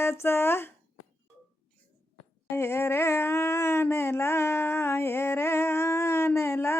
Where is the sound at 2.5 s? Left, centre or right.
Left.